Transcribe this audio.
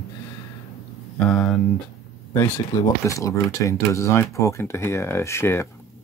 And basically what this little routine does is I poke into here a shape.